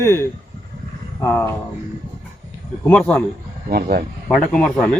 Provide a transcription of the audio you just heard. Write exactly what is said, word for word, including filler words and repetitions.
ఆ, కుమారస్వామి. కుమారస్వామి. బండ కుమారస్వామి.